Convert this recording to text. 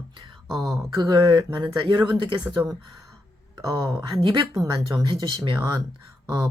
그걸 많은 자 여러분들께서 좀 한 200분만 좀 해주시면.